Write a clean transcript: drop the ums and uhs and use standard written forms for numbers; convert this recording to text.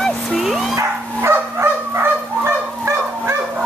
Hi, sweetie.